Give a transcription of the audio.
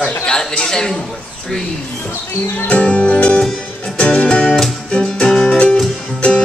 Got it, videotaping? 2, 3.